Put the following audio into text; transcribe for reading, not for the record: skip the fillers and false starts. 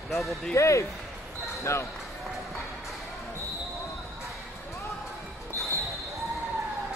Double DQ. Dave. No.